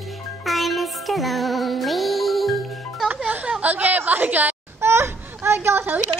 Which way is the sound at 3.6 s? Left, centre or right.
Right.